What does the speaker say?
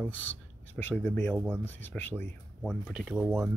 Especially the male ones, especially one particular one.